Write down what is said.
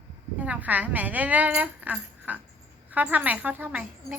ให้ทำขาให้ใหม่เร็วๆๆอ่ะค่ะ เข้าท่าใหม่เข้าท่าใหม่